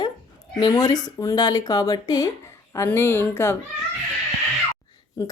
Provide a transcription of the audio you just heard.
Memories ఉండాలి కాబట్టి అన్నీ ఇంకా.